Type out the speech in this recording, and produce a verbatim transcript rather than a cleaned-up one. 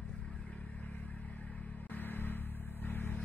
(no speech)